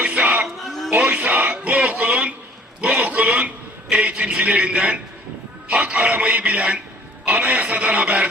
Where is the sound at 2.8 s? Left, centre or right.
Right.